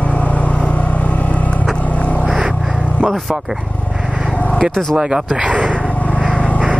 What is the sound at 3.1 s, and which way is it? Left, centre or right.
Dog, centre.